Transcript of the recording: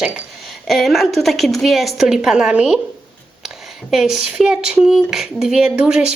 Mam tu takie dwie z tulipanami. Świecznik, dwie duże.